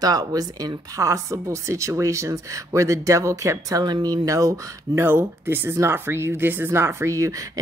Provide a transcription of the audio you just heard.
Thought was impossible situations where the devil kept telling me, no, no, this is not for you. This is not for you.